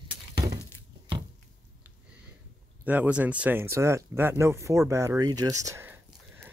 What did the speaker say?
That was insane. So that Note 4 battery just